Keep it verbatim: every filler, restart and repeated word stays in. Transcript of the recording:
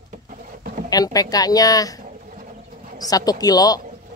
N P K-nya satu kilo.